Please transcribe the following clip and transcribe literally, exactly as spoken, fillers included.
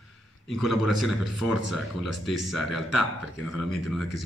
In collaborazione per forza con la stessa realtà, perché naturalmente non è che si